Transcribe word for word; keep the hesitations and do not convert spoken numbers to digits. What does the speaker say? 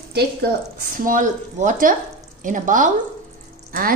Take a small water in a bowl and